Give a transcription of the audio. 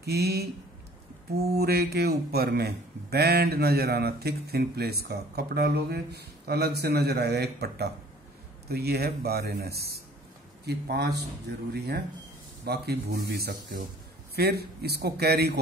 कि पूरे के ऊपर में बैंड नजर आना, thick thin place का। कपड़ा लोगे तो अलग से नजर आएगा एक पट्टा। तो ये है बारेनेस। ये 5 जरूरी हैं, बाकी भूल भी सकते हो। फिर इसको कैरी को।